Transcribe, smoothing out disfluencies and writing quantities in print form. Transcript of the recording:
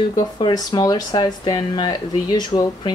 Go for a smaller size than the usual print.